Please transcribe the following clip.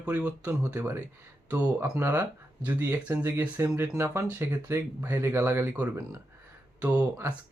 পরিবর্তন হতে পারে। তো আপনারা যদি এক্সচেঞ্জে গিয়ে সেম রেট না পান, সেক্ষেত্রে বাইরে গালাগালি করবেন না। তো আজকে।